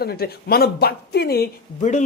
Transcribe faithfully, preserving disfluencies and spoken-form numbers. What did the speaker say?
అంటే మన భక్తిని బిడులు.